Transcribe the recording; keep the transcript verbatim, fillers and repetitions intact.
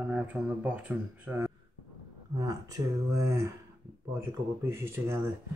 Out on the bottom, so I had to uh, bodge a couple of pieces together.